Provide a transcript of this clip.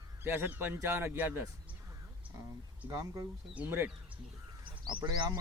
63551110. ગામ કયું છે? ઉમરેઠ. આપણે આ.